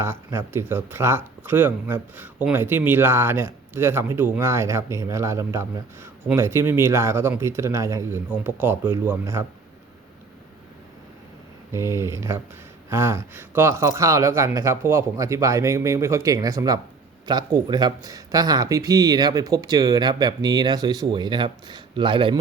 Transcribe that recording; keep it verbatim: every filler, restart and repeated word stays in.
นะครับติดกับพระเครื่องนะครับ องค์ไหนที่มีลาเนี่ยก็จะทำให้ดูง่ายนะครับนี่เห็นไหมลาดำๆนะองค์ไหนที่ไม่มีลาก็ต้องพิจารณาอย่างอื่น องค์ประกอบโดยรวมนะครับ นี่นะครับอ่าก็คร่าวๆแล้วกันนะครับ เพราะว่าผมอธิบายไม่ไม่ไม่ค่อยเก่งนะสำหรับพระกุนะครับ ถ้าหากพี่ๆนะครับไปพบเจอนะครับแบบนี้นะสวยๆนะครับ หลายๆ